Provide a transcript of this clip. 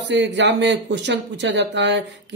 से एग्जाम में क्वेश्चन पूछा जाता है।